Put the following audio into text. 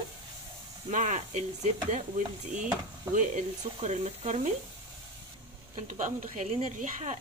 مع الزبدة والدقيق والسكر المتكرمل. انتوا بقى متخيلين الريحة.